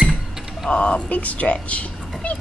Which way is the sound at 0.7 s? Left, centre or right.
Left.